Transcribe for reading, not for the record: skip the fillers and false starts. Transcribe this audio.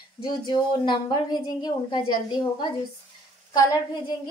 जो जो नंबर भेजेंगे उनका जल्दी होगा, जो कलर भेजेंगे।